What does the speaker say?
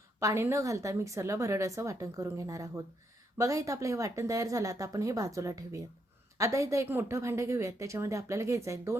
पाणी न घालता मिक्सरला भरड असं वाटण करून घेणार आहोत. बघा, इथं आपलं हे वाटण तयार झालं. आता आपण हे बाजूला ठेवूयात. आता इथं एक मोठं भांडं घेऊयात. त्याच्यामध्ये आपल्याला घ्यायचं आहे 2